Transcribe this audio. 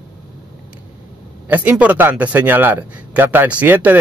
Es importante señalar que hasta el 7 de